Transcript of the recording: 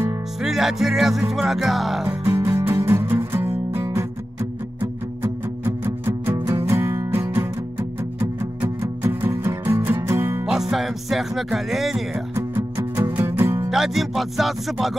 Стрелять и резать врага. Поставим всех на колени, дадим под зад сапогом.